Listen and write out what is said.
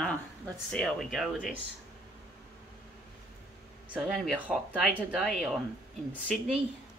Let's see how we go with this. So it's going to be a hot day today in Sydney.